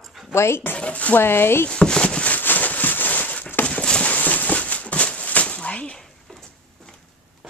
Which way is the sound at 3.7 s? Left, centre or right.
Left.